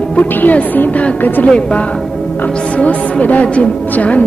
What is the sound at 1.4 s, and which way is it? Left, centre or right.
A woman's voice, left.